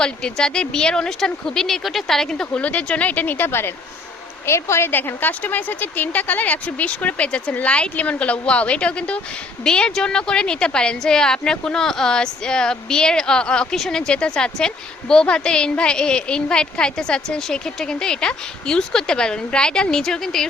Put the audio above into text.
Quality. যাদের বিয়ের অনুষ্ঠান খুবই নিকটে, তারা কিন্তু হলুদের জন্য এটা নিতে পারেন। এরপরে দেখেন, কাস্টমাইজ হচ্ছে তিনটা কালার, 120 করে পেয়ে যাচ্ছেন। Light lemon colour, wow, এটাও কিন্তু বিয়ের জন্য করে নিতে পারেন। যে আপনার কোনো বিয়ের অকেশনে যেতে চাচ্ছেন, বউ ভাতের ইনভাইট খাইতে চাচ্ছেন, সেক্ষেত্রে কিন্তু এটা ইউজ করতে পারবেন। ব্রাইডাল নিজেও কিন্তু ইউজ।